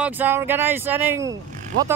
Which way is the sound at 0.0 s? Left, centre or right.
Centre.